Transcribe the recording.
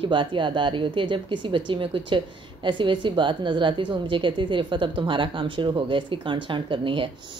की बात याद आ रही होती है। जब किसी बच्ची में कुछ ऐसी वैसी बात नज़र आती तो वो मुझे कहती थी रिफ़त अब तुम्हारा काम शुरू हो गया, इसकी कांट छांट करनी है।